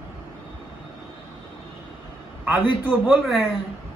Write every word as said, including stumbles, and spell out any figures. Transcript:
अभी तो बोल रहे हैं।